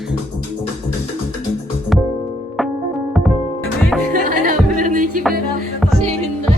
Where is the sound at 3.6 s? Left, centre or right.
Centre.